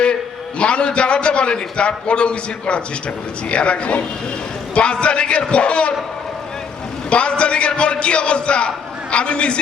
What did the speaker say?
মানুষ দাঁড়াতে পারেনি, তারপরেও মিছিল করার চেষ্টা করেছি। আর এখন 5 তারিখের পর কি অবস্থা, আমি মিছিল।